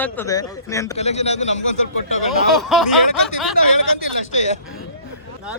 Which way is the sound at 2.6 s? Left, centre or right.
Centre.